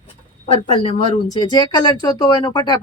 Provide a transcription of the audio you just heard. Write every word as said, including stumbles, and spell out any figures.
Purple ને maroon છે. જે કલર જોતો હોય એનો ફટાફટ.